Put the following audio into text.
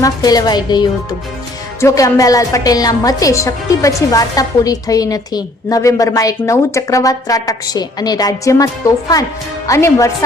ફેરવાઈ ગયું હતું. જો કે અંબાલાલ પટેલના મતે શક્તિ પછી વાર્તા પૂરી થઈ નથી. નવેમ્બરમાં એક નવું ચક્રવાત ત્રાટકશે અને રાજ્યમાં તોફાન અને વરસાદ.